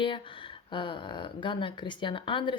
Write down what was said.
Ганна Кристіана.